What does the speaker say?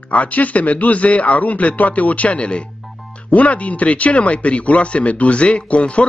Aceste meduze ar umple toate oceanele. Una dintre cele mai periculoase meduze, conform